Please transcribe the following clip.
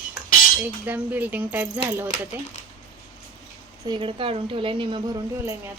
एकदम building type झालं होतं ते. सगळीकडे काढून ठेवलं आहे, निम्मं भरून ठेवलं आहे मी आता.